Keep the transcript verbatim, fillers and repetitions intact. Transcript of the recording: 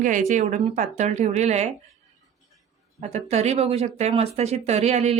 घ्यायचे, एवढं मी पातळ ठेवलेलं आहे. आता तरी बघू शकताय, मस्त अशी तरी आलेली.